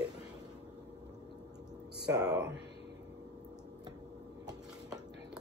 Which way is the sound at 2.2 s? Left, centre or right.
Centre.